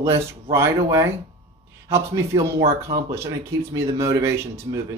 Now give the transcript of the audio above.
List right away helps me feel more accomplished, and it keeps me the motivation to moving.